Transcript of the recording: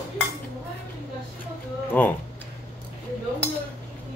화요일인가 쉬거든. 어. 명절.